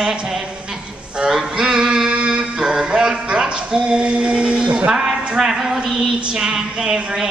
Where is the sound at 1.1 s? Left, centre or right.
Centre.